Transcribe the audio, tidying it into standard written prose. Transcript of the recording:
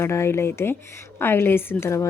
Oil అయితే oil వేసిన తర్వాత.